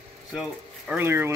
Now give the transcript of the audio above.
So earlier when